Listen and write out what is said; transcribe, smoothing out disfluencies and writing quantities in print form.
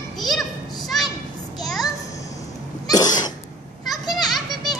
Beautiful, shiny scales. No, how can I ever be